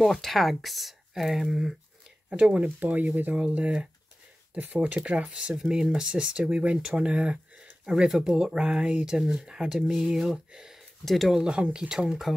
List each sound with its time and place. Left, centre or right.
0.0 s speech: centre
2.2 s speech: right
3.3 s speech: right
7.8 s speech: centre
11.4 s speech: centre
11.9 s speech: centre